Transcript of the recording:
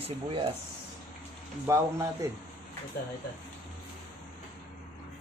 Sibuyas. Yung bawang natin. Ito, ito.